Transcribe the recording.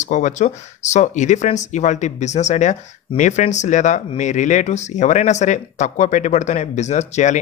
చేసుకోవచ్చు. సో ఇది ఫ్రెండ్స్ ఇవాళ బిజినెస్ ఐడియా. మీ ఫ్రెండ్స్ లేదా మీ రిలేటివ్స్ ఎవరైనా సరే తక్కువ పెట్టుబడితోనే బిజినెస్ చేయాలి.